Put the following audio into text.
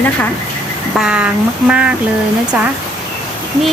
นะคะ บางมากๆเลยนะจ๊ะ นี่